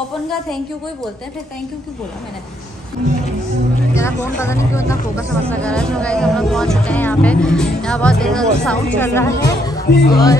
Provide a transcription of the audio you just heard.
अपन का thank you कोई बोलते हैं, फिर thank you क्यों बोला मैंने? मेरा फ़ोन पता नहीं क्यों इतना फोकस समझ कर रहा है। तो गाइस हम लोग पहुँच चुके हैं यहाँ पे, यहाँ बहुत तेज़ साउंड चल रहा है और।